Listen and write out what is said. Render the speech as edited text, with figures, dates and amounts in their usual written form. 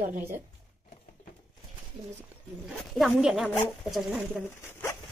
Organiser. ഇത് അമ്മൂന്റെ തന്നെ, അമ്മു വെച്ചാൽ എനിക്ക് തന്നു.